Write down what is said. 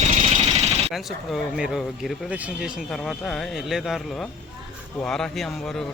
Friends, ఇప్పుడు మీరు గిరి ప్రదక్షిణ చేసిన తర్వాత వెళ్ళే దారిలో వారాహి అమ్మవారు.